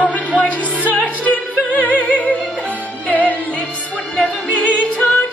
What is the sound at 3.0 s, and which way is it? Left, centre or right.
Music, left.